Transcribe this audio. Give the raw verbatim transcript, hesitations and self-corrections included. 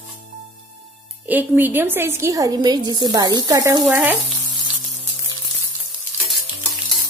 एक medium size की हरी मिर्च जिसे बारीक काटा हुआ है।